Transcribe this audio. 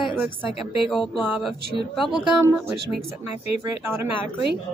It looks like a big old blob of chewed bubblegum, which makes it my favorite automatically.